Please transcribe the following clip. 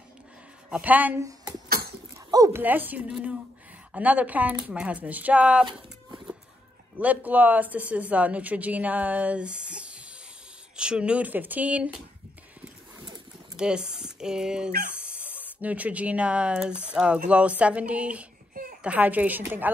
A pen. Oh, bless you, Nunu. Another pen for my husband's job. Lip gloss. This is Neutrogena's True Nude 15. This is Neutrogena's Glow 70. The hydration thing. I